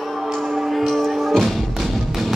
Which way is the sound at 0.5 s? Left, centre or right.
Centre.